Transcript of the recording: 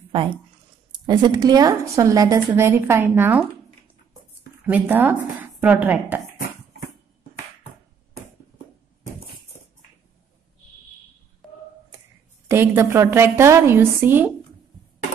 5. Is it clear? So let us verify now with the protractor. Take the protractor, you see.